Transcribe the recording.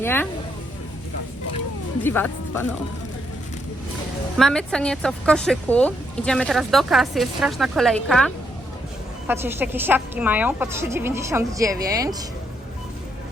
Nie? Dziwactwa, no. Mamy co nieco w koszyku. Idziemy teraz do kasy, jest straszna kolejka. Patrzcie, jeszcze jakie siatki mają, po 3,99.